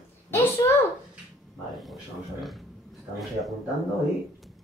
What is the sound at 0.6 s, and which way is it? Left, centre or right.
Speech, left.